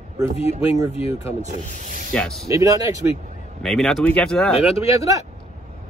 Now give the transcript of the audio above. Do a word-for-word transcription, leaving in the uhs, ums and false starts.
Review, wing review coming soon. Yes. Maybe not next week. Maybe not the week after that. Maybe not the week after that.